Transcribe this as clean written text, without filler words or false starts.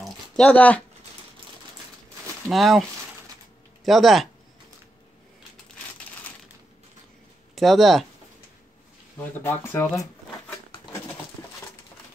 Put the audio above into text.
Zelda! Meow. Zelda! Zelda! You want the box, Zelda?